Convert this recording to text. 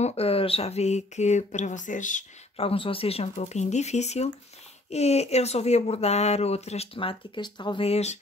Já vi que para vocês, para alguns de vocês é um pouquinho difícil e eu resolvi abordar outras temáticas, talvez.